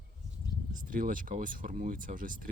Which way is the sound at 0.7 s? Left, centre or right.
Right.